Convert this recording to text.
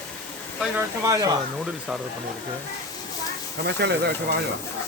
上一边吃饭去吧。 noodles order பண்ணியிருக்கு. 还没下来再吃饭去了。